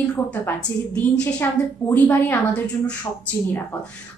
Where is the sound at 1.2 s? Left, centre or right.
Centre.